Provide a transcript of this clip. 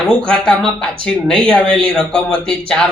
ચાલુ ખાતામાં પાછી નહીં આવેલી રકમ હતી 4.